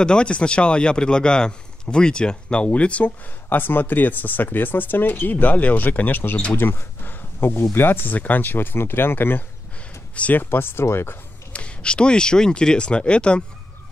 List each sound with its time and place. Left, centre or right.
0.0 s speech: centre
3.4 s speech: left
10.1 s speech: left
10.4 s speech: left
11.5 s speech: left